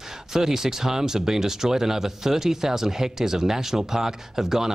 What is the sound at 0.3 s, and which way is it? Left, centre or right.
Speech, centre.